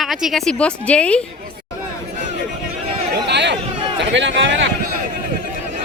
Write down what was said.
Kachika si Boss J. Doon tayo. Sa kabilang camera.